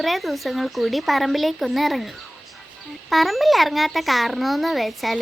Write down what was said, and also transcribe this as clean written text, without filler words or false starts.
കുറേ ദിവസങ്ങൾ കൂടി പറമ്പിലേക്കൊന്ന് ഇറങ്ങി. പറമ്പിൽ ഇറങ്ങാത്ത കാരണമെന്ന് വെച്ചാൽ